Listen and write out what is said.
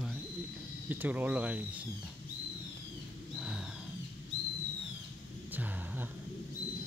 이쪽으로 올라가야겠습니다. 자.